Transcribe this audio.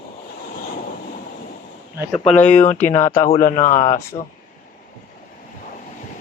Ito pala yung tinatahulan ng aso.